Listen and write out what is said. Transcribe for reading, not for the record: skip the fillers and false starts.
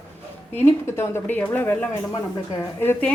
இனிப்புக்கு தகுந்தபடி எவ்வளோ வெல்லம் வேணுமோ நம்மளுக்கு. இது.